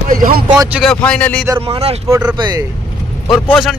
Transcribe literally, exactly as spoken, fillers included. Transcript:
हम पहुंच चुके हैं फाइनली इधर महाराष्ट्र बॉर्डर पे। और पोषण।